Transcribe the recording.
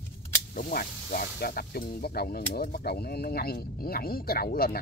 Đúng rồi, rồi cho tập trung bắt đầu nữa, bắt đầu nó ngỏng cái đầu lên nè.